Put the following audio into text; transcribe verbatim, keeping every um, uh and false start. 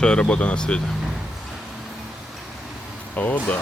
Работа на свете. О, да.